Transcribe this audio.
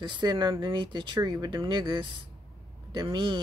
Just sitting underneath the tree with them niggas, with the men.